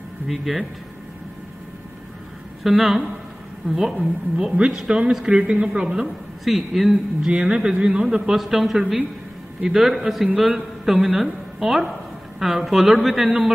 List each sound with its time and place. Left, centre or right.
0.3 s a man's voice: centre
2.6 s a man's voice: centre
6.0 s a man's voice: centre
7.2 s a man's voice: centre